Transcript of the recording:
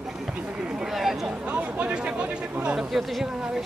Tak jo, ty že.